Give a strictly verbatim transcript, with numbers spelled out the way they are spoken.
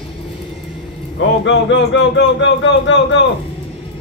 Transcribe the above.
Go, go, go, go, go, go, go, go, go!